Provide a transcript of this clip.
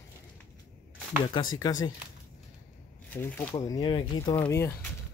Ya casi, casi. Hay un poco de nieve aquí todavía.